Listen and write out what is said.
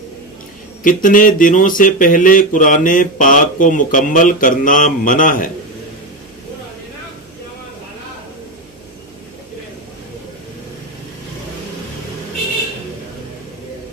कितने दिनों से पहले कुरान पाक को मुकम्मल करना मना है?